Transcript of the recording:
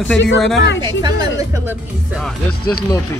Say to you right now? Okay, so I'm going to lick a little piece of it. Just a little piece.